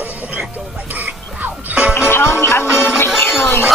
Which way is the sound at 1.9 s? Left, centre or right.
Left.